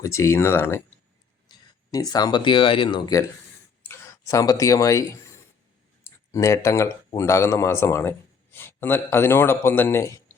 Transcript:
ചെയ്യുന്നതാണ്. ഇനി സാമ്പത്തിക കാര്യം നോക്കിയാൽ സാമ്പത്തികമായി നേട്ടങ്ങൾ ഉണ്ടാകുന്ന മാസമാണ്. എന്നാൽ അതിനോടൊപ്പം തന്നെ.